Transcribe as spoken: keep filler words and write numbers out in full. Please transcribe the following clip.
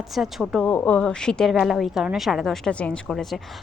আচ্ছা ছোটো শীতের বেলা, ওই কারণে সাড়ে দশটা চেঞ্জ করেছে।